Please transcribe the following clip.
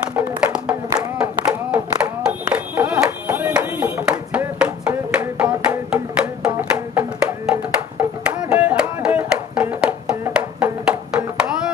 अरे नहीं, पीछे पीछे थे बाबे जी थे, बाबे जी थे। आगे आगे अच्छे अच्छे अच्छे अच्छे।